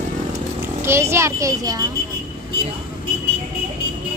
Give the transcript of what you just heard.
KG అర కేజీయా?